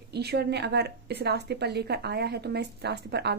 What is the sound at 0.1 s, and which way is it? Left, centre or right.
A woman's voice, right.